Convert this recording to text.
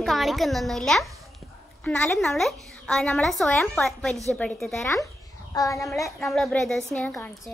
കാണിക്കുന്നൊന്നുമില്ല. എന്നാലും നമ്മൾ നമ്മളെ സ്വയം പരിചയപ്പെടുത്തി തരാം. നമ്മളെ ബ്രദേഴ്സിനെ കാണിച്ചു.